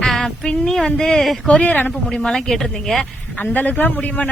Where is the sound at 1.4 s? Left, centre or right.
Left.